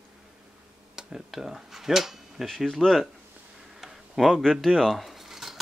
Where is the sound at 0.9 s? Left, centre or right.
Centre.